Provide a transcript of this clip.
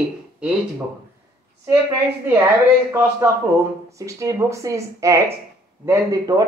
Each book. Say friends, the average cost of 60 books is X, then the total